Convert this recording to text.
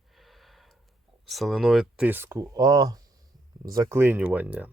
Соленоїд тиску А. Заклинювання.